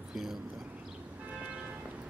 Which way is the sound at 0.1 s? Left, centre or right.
Centre.